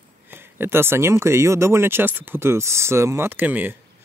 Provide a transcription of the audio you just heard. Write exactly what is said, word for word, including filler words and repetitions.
Это осанемка, ее довольно часто путают с матками.